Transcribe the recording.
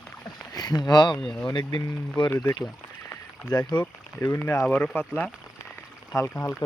হ্যাঁ মিয়া, অনেকদিন পরে দেখলাম। যাই হোক, এমনি আবারও পাতলা হালকা হালকা।